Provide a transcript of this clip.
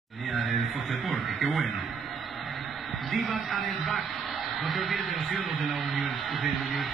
De Fox Deportes, qué bueno. Divac Aresbac. No te olvides de los ídolos de la Universidad.